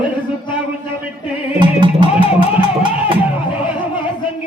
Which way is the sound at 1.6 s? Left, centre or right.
Centre.